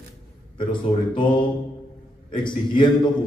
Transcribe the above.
Pero sobre todo exigiendo.